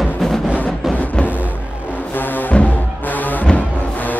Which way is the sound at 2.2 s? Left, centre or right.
Left.